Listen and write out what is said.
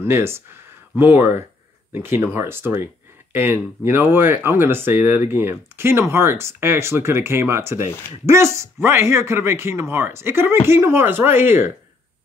This more than Kingdom Hearts 3. And you know what? I'm going to say that again. Kingdom Hearts actually could have came out today. This right here could have been Kingdom Hearts. It could have been Kingdom Hearts right here.